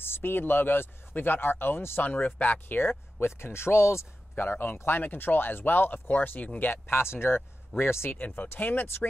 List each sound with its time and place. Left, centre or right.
0.0 s speech: left
2.0 s speech: left
3.2 s speech: left
4.4 s speech: left
6.4 s speech: left
7.2 s a man's voice: left
7.8 s speech: left
8.3 s a man's voice: left
8.5 s speech: left